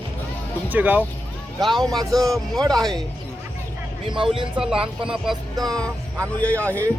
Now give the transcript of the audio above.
तुमचे गाव? गाव माझं मढ आहे. मी माऊलींचा लहानपणापासून अनुयायी आहे.